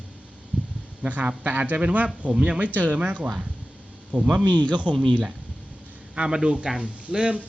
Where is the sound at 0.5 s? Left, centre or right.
Right.